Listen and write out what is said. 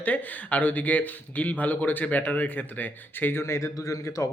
আর ওইদিকে গিল ভালো করেছে ব্যাটারের ক্ষেত্রে, সেই জন্য এদের দুজনকে তো।